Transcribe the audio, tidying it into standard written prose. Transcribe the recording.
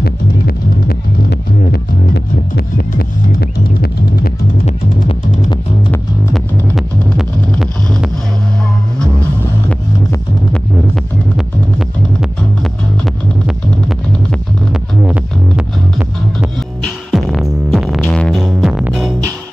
(no speech)